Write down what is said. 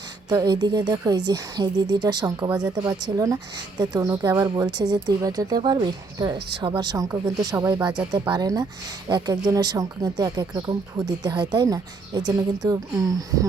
তো এইদিকে দেখো, এই যে এই দিদিটা শঙ্খ বাজাতে পারছিল না, তো তনুকে আবার বলছে যে তুই বাজাতে পারবি? তো সবার শঙ্খ কিন্তু সবাই বাজাতে পারে না, এক একজনের শঙ্খ কিন্তু এক এক রকম ফু দিতে হয়, তাই না? এই জন্য কিন্তু।